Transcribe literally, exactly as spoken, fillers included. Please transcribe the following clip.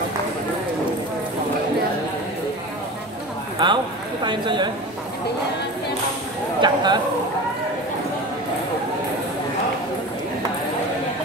Thảo, cái tay em sao vậy? Chặt hả?